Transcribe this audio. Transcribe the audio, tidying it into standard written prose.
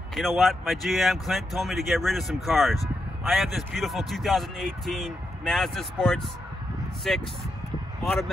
You know what? My GM Clint told me to get rid of some cars. I have this beautiful 2018 Mazda Sports 6 automatic.